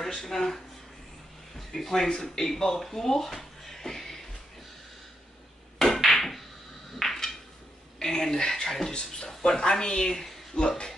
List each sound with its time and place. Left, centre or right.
0.0 s speech: centre
1.6 s speech: centre
2.0 s speech: centre
6.0 s a sound: centre
8.0 s speech: centre